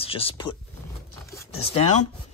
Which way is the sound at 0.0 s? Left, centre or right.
Centre.